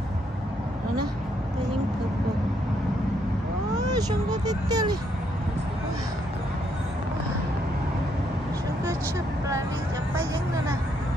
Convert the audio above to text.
Đó nè, paj yeeb purple. Zoo nkauj tiag tiag li. Zoo nkauj tshaj plaws li cov paj yeeb no na.